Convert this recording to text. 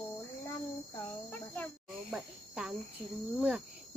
4, 5, 6, 7, 7, 8, 9, 10.